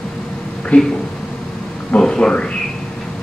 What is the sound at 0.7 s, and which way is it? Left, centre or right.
Speech, left.